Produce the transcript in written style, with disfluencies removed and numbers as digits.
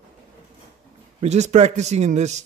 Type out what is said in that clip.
We're just practicing in this